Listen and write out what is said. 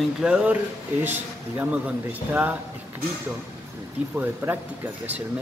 Nomenclador es, digamos, donde está escrito el tipo de práctica que hace el